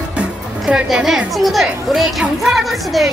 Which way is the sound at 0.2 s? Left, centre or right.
Centre.